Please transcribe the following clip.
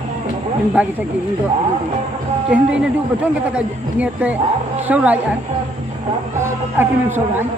Lyngba kita ki lyngdoh ki. Te hynrei naduh ba don kata ka jingïateh Sawrain, Agreement Sawrain.